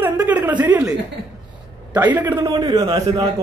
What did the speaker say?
എന്തൊക്കെ എടുക്കണം ശരിയല്ലേ? ടൈലൊക്കെ എടുത്തോണ്ട് പോകേണ്ടി വരുമോ നാശ?